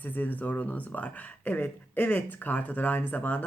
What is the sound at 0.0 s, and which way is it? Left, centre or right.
Speech, left.